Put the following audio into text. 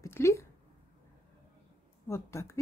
Петли. Вот так.